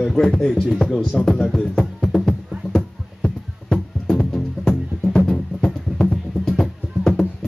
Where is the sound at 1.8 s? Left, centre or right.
Centre.